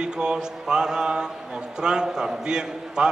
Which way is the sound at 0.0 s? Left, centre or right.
Centre.